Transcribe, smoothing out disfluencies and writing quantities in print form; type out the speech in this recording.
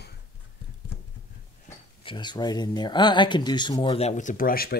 Just right in there. I can do some more of that with the brush, but